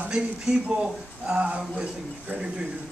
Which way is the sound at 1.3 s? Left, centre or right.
Right.